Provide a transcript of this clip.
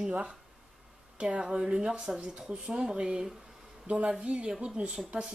Noir, car le noir ça faisait trop sombre et dans la ville les routes ne sont pas si